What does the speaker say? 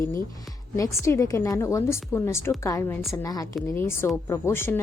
Next ಇದಕ್ಕೆ ನಾನು 1 ಸ್ಪೂನಷ್ಟು ಕಾಳು ಮೆಣಸನ್ನು ಹಾಕಿದ್ದೀನಿ. So proportion.